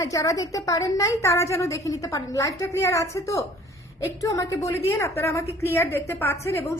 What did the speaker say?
যারা দেখতে পারেন নাই তারা যেন দেখে নিতে পারেন। লাইভটা ক্লিয়ার আছে তো? একটু আমাকে বলে দিন আপনারা আমাকে ক্লিয়ার দেখতে পাচ্ছেন এবং